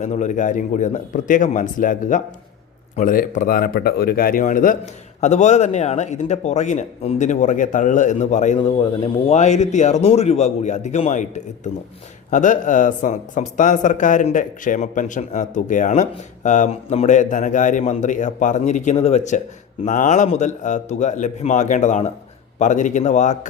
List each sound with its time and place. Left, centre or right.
0.0 s a man's voice: left